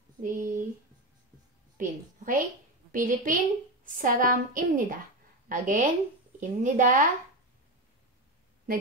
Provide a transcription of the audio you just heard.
Philippine. Okay? Philippine 사람입니다. Again, 입니다.